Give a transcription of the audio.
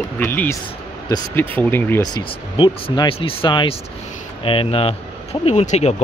Release the split folding rear seats. Boots nicely sized, and probably won't take your